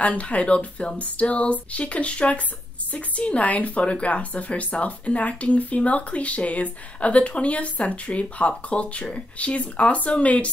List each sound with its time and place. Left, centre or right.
0.0 s speech: left